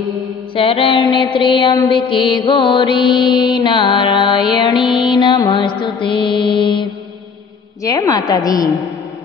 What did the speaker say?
शरण्ये त्र्यंबिके गौरी नारायणी नमस्तुते। जय माता दी।